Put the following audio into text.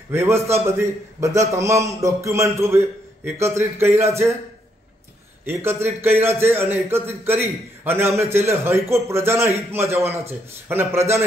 વ્યવસ્થા બધી બધા તમામ ડોક્યુમેન્ટો એકત્રિત કર્યા છે અને એકત્રિત કરી અને અમે છેલ્લે હાઈકોર્ટ પ્રજાના હિતમાં જવાના છે અને પ્રજાના.